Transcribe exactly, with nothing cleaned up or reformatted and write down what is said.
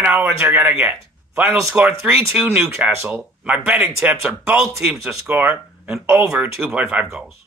Know what you're gonna get. Final score three two Newcastle. My betting tips are both teams to score and over two point five goals.